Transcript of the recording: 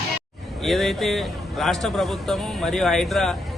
ఏదైతే రాష్ట్ర ప్రభుత్వము మరియు హైడ్రా